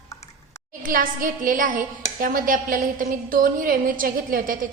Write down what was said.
एक ग्लास घेतलेला आहे, त्यामध्ये आपल्याला इथं मी 2 हिरव्या मिरच्या घेतल्या होत्या.